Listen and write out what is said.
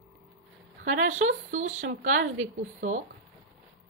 Хорошо сушим каждый кусок.